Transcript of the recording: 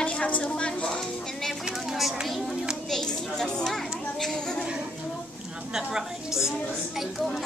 Have so fun. And every morning they see the sun. That rhymes. I go.